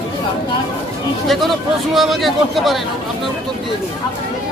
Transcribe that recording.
যে কোনো প্রশ্ন আমাকে করতে পারেন, আপনার উত্তর দিয়ে দেবো।